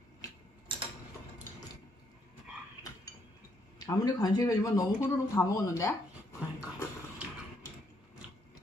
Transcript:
아무리 간식이지만 너무 후루룩 다 먹었는데? 그러니까.